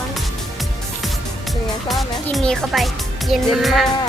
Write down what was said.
เป็นไงซ่าไหม กินนี้เข้าไป เย็น เย็น มาก มาก